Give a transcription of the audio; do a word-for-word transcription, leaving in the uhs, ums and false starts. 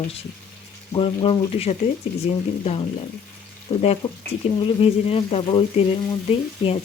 গরম গরম রুটির সাথে চিলি চিকেন কিন্তু দারুণ লাগে। তো দেখো, চিকেনগুলো ভেজে নিলাম, তারপর ওই তেলের মধ্যেই পেঁয়াজ।